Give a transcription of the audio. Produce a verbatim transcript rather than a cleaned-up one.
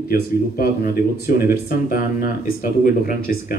Ha sviluppato una devozione per Sant'Anna è stato quello francescano.